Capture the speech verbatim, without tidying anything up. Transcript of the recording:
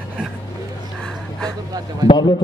Bablu.